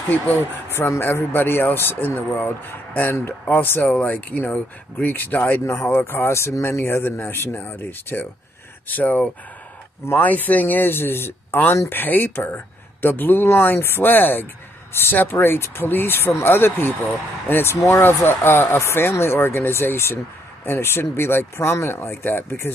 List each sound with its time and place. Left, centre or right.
0.7 s speech: left
3.9 s speech: left
17.7 s speech: left
18.0 s speech: left